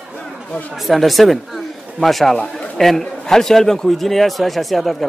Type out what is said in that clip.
Standard 7, maasha Allah. Hal su-aal baan ku weydiinayaa, su-aashaasi haddaad.